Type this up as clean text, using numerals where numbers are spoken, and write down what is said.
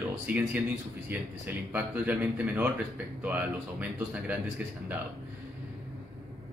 Siguen siendo insuficientes. El impacto es realmente menor respecto a los aumentos tan grandes que se han dado.